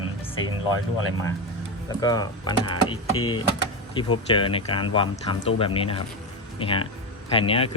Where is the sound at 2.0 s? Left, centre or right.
Centre.